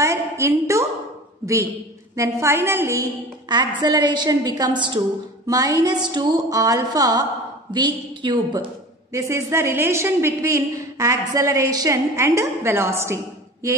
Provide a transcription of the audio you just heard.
Into v. Then finally acceleration becomes to minus 2 alpha v cube. This is the relation between acceleration and velocity. A.